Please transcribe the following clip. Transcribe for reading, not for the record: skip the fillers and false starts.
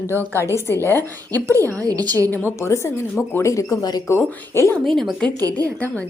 கடைசியில் இப்படி ஆயிடுச்சு. நம்ம புருஷங்க நம்ம கூட இருக்கும் வரைக்கும் எல்லாமே நமக்கு கெதியாக தான்.